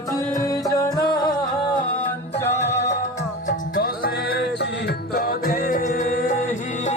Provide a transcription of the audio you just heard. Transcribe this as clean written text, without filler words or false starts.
जनांच्या तसे चित्त देही.